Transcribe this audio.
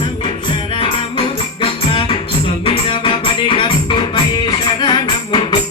శరణము దుర్గమ్మ, తొమ్మిదవ పడికప్పుపై శరణము.